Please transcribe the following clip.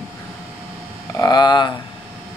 Ah.